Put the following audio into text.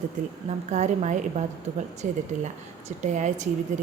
നാം കാര്യമായ ഇബാദത്തുകൾ ചെയ്തിട്ടില്ല. ചിട്ടയായ ജീവിത.